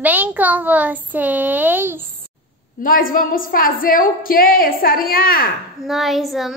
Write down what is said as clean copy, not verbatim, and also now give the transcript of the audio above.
Bem com vocês? Nós vamos fazer o quê, Sarinha? Nós vamos